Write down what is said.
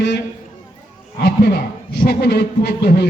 আপনারা সকলে ঐক্যবদ্ধ হয়ে।